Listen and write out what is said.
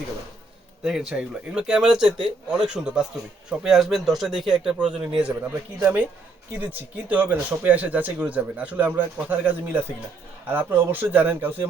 দেখেন শাড়িগুলো, এগুলো ক্যামেরা চাইতে অনেক সুন্দর বাস্তবিক। শপে আসবেন, 10টা দেখে একটা প্রয়োজনে নিয়ে যাবেন। আমরা কি দামে কি দিচ্ছি কিনতে হবে না, শপে এসে যাচাই করে যাবেন আসলে আমরা কথার কাজে মিল আছে কিনা। আর আপনারা অবশ্যই জানেন গাউসিয়া।